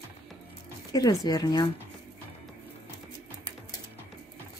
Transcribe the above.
И развернем.